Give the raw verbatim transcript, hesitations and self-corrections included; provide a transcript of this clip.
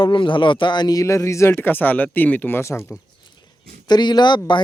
Problem झाला होता आणि हिला रिझल्ट कसा आला ते मी तुम्हाला सांगतो. तर हिला बाहेर.